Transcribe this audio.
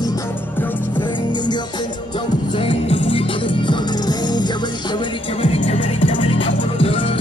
Get ready, get ready, get ready, get ready, get ready.